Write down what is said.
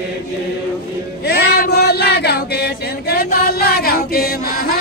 ए बोला गाउँके टेनके तल्ला गाउँके।